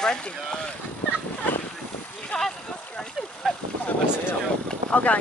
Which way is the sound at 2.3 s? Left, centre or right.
Centre.